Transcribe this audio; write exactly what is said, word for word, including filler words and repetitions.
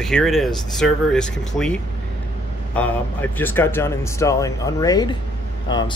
Here it is. The server is complete. Um, I've just got done installing Unraid. Um,